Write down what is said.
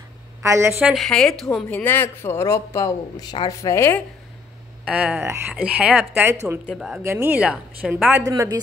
علشان حياتهم هناك في أوروبا ومش عارفة إيه، الحياة بتاعتهم تبقى جميلة، عشان بعد ما.